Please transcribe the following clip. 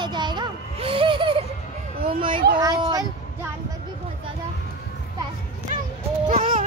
जाएगा। Oh my God. आजकल जानवर भी बहुत ज्यादा।